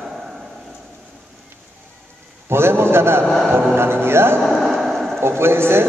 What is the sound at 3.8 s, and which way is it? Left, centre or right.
Music, right.